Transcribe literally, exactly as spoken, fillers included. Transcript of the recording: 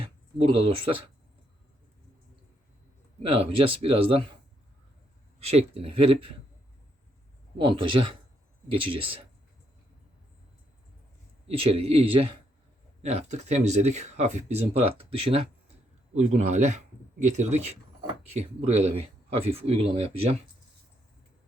Burada dostlar, ne yapacağız? Birazdan şeklini verip montaja geçeceğiz. İçeriği iyice ne yaptık? Temizledik. Hafif bir zımpara attık, dışına uygun hale getirdik ki buraya da bir hafif uygulama yapacağım.